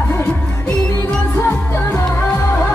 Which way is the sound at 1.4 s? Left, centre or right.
Left.